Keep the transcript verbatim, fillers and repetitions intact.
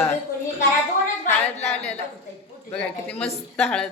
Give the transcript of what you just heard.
हळद लावलेला बघा, किती मस्त हळद.